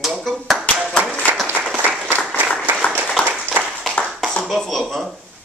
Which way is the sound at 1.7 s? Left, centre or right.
Right.